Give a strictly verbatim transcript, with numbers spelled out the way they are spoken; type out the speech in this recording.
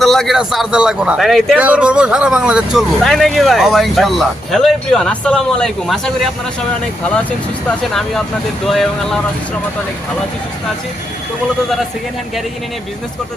লাগে, এটা চার্জার লাগবো না। তাই নাকি? তেল তেল ভরবো, সারা বাংলাদেশ চলবো। তাই নাকি ভাই? হ্যাঁ ভাই, ইনশাল্লাহ। হ্যালো এভরিওয়ান, আসসালামু আলাইকুম। আশা করি আপনারা সবাই অনেক ভালো আছেন, সুস্থ আছেন। আমিও আপনাদের দোয়া এবং আল্লাহর অশেষ রহমতে অনেক ভালো আছি, সুস্থ আছি। তো মূলত যারা সেকেন্ড হ্যান্ড গাড়ি কিনে নিয়ে বিজনেস করতে